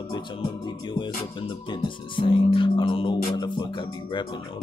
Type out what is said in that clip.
Bitch, I'ma leave your ass up in the pen. It's insane. I don't know why the fuck I be rapping on.